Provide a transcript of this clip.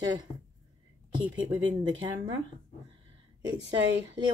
To keep it within the camera. It's a